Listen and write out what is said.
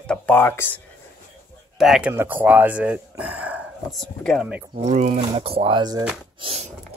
The box back in the closet. We gotta make room in the closet.